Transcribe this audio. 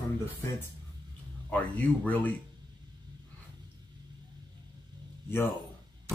From the fence. Are you really? Yo.